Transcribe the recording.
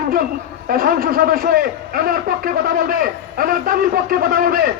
একজন সংসদ সদস্য হয়ে আমার পক্ষে কথা বলবে, আমার দাবির পক্ষে কথা বলবে।